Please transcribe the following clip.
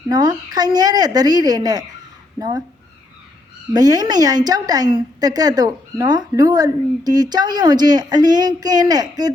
နော်ခိုင်မြဲတဲ့သတိတွေနဲ့နော်မယိမ့်မယိုင်ကြောက်တိုင်တကက်သို့နော်လူဒီကြောက်ရွံ့ခြင်းအလင်းကင်းတဲ့ကေ။